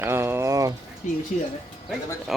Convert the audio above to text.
อ๋อ พี่ก็เชื่อนะ